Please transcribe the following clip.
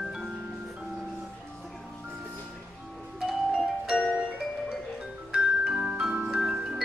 (no speech)